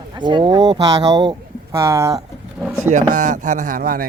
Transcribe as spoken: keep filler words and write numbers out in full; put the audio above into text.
โอ้ พาเขาพาเชียร์มาทานอาหารว่างใน